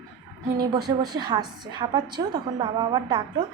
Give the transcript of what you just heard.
উনি বসে বসে হাসছে, হাঁপাচ্ছেও। তখন বাবা আবার ডাকলো।